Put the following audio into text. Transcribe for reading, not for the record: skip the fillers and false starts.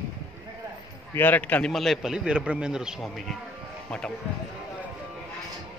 We are at Kandimallaipalli Veerabrahmendra Swamy Matham.